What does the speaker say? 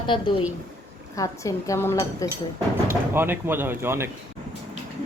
দই খাচ্ছেন, কেমন লাগতেছে? অনেক মজা হয়েছে, অনেক।